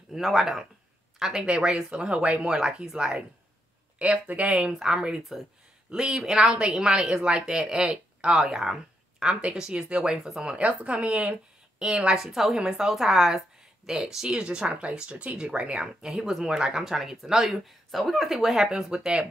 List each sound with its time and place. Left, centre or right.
0.2 s speech: centre
1.3 s speech: right
4.3 s speech: right
4.7 s speech: centre
8.4 s speech: centre
12.2 s speech: centre
16.8 s speech: centre
18.7 s speech: right